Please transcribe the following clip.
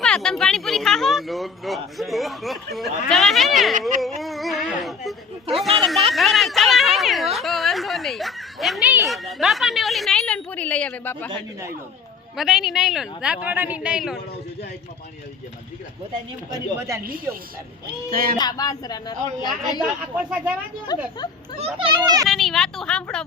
તમે પાણીપુરી ખાહો? જવા હે ને? બાબા, જવા હે ને? તો વાંધો નહીં. એમ નહીં, બાપાને ઓલી નાયલોન પૂરી લઈ આવે બાપા હાટુ. બધાયની નાયલોન, રાતવાડાની નાયલોન. બધાને એમ કરીને બધાને વિડીયો ઉતારે. આ બાજરાના રોટલા. આ કોલસા જવા દ્યો અંદર. નાની વાતો સાંભળો.